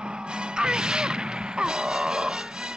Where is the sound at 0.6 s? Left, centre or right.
Right.